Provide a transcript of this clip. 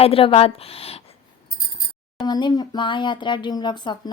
హైదరాబాద్. మంది మా యాత్ర డ్రీమ్ లాగ్ స్వప్న.